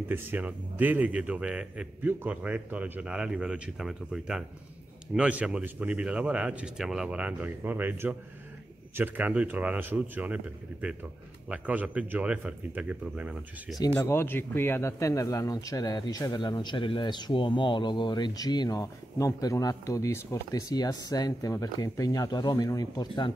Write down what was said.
Siano deleghe dove è più corretto ragionare a livello di città metropolitana. Noi siamo disponibili a lavorare, ci stiamo lavorando anche con Reggio, cercando di trovare una soluzione perché, ripeto, la cosa peggiore è far finta che il problema non ci sia. Sindaco, oggi qui ad attenderla non c'era, a riceverla non c'era il suo omologo reggino, non per un atto di scortesia assente, ma perché è impegnato a Roma in un importante